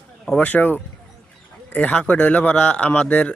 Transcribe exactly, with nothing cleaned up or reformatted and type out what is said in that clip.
অবশ্য এই হাঁকড় হইলে পারা আমাদের।